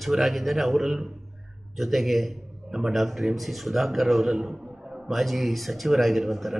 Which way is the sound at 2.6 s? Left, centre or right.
Centre.